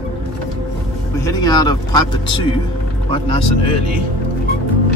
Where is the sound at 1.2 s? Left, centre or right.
Centre.